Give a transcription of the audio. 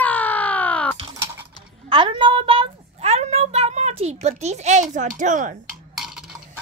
I don't know about Monty, but these eggs are done.